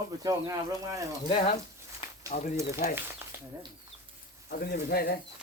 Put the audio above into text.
ไปช่องงามลงมาเลยบ่ นี่ได้ครับ เอาตัวนี้ไปใช้ เอาตัวนี้ไปใช้ได้